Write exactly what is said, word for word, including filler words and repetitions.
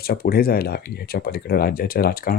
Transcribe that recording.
पुढे जायला हवी. ह्याच्या पलीकडे राज्याच्या राजकारणात.